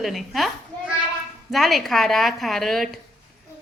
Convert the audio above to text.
नाही. हा, झाले खारा खारट.